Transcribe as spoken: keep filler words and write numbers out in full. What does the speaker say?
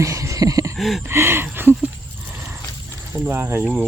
มันว่าให้อยู่หมู่